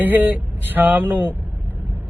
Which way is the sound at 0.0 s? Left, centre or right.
Right.